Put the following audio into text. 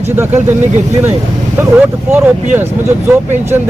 दखल त्यांनी घेतली नाही तर vote for OPS, म्हणजे जो पेन्शन.